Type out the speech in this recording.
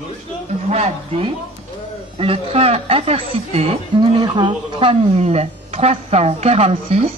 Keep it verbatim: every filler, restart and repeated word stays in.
Voie D, le train Intercité numéro trois mille trois cent quarante-six.